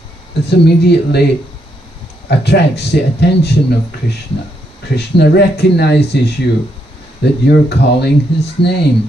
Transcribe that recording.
This immediately attracts the attention of Krishna. Krishna recognizes you, that you're calling his name.